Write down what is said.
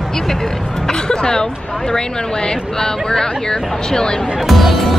You can do it. So the rain went away. We're out here chilling.